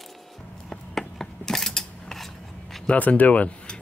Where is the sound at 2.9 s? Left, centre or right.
Left.